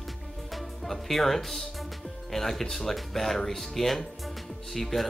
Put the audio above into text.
Appearance, and I can select battery skin. So you've got